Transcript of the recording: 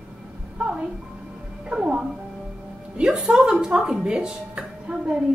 Polly, come along. You saw them talking, bitch. Tell Betty.